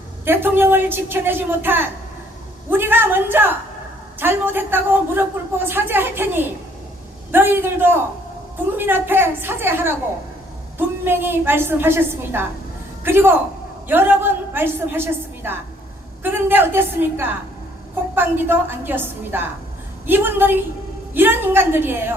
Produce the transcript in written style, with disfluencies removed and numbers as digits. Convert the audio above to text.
대통령을 지켜내지 못한 우리가 먼저 잘못했다고 무릎 꿇고 사죄할 테니 너희들도 국민 앞에 사죄하라고 분명히 말씀하셨습니다. 그리고 여러 번 말씀하셨습니다. 그런데 어땠습니까? 콧방귀도 안 끼었습니다. 이분들이 이런 인간들이에요.